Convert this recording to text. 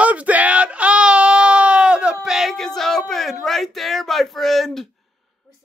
Comes down. Oh, the bank is open right there, my friend.